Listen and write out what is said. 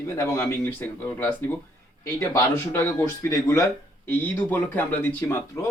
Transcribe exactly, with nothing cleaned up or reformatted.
নেবেন এবং আমি English second paper class নিব। এইটা বারোশো টাকা course fee regular. এই ঈদ উপলক্ষে আমরা দিচ্ছি মাত্র।